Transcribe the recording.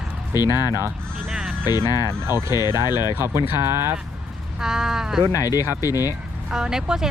ปีหน้าเนาะ ปีหน้า ปีหน้า โอเคได้เลย ขอบคุณครับ ค่ะ รุ่นไหนดีครับปีนี้ ในโคเซ.